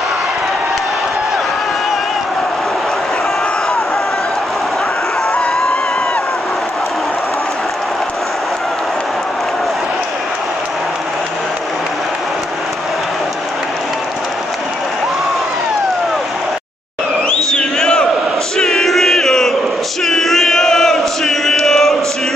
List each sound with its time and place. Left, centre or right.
17.6 s crowd: centre
18.6 s battle cry: centre
20.1 s chant: centre